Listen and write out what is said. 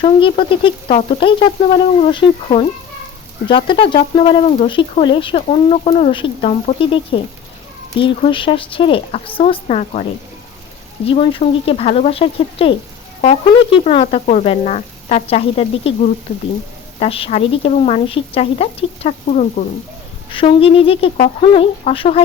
সঙ্গীর প্রতি ঠিক ততটাই যত্নবান এবং রসিক হন, যতটা যত্নবান এবং রসিক হলে সে অন্য কোনো রসিক দম্পতি দেখে দীর্ঘশ্বাস ছেড়ে আফসোস না করে। জীবনসঙ্গীকে ভালোবাসার ক্ষেত্রে কখনোই কৃপণতা করবেন না। তার চাহিদার দিকে গুরুত্ব দিন। তার শারীরিক এবং মানসিক চাহিদা ঠিকঠাক পূরণ করুন। সঙ্গী নিজেকে কখনোই অসহায়।